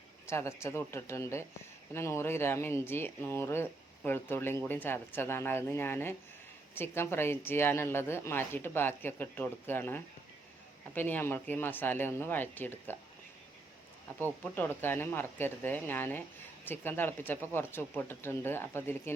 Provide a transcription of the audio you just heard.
ചതച്ചത് ഇട്ടിട്ടുണ്ട്. പിന്നെ 100 ഗ്രാം ഇഞ്ചി, 100 വെളുത്തുള്ളിയും കൂടി ചതച്ചതാണ്. അതിന് ഞാൻ ചിക്കൻ ഫ്രൈ ചെയ്യാനുള്ളത് മാറ്റിയിട്ട് ബാക്കിയൊക്കെ ഇട്ട് കൊടുക്കുകയാണ്. അപ്പോൾ ഇനി നമ്മൾക്ക് ഈ മസാല ഒന്ന് വഴറ്റിയെടുക്കാം. അപ്പോൾ ഉപ്പിട്ട് കൊടുക്കാനും മറക്കരുത്. ഞാൻ ചിക്കൻ തിളപ്പിച്ചപ്പോൾ കുറച്ച് ഉപ്പിട്ടിട്ടുണ്ട്. അപ്പോൾ ഇതിലേക്ക്.